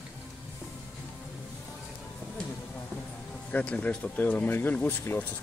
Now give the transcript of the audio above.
Kätlin restot ei ole meil küll kuskil otsas.